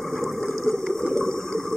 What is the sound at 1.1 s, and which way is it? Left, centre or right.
Water, centre.